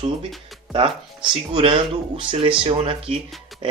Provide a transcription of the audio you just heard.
Sub, tá? Segurando o seleciona aqui.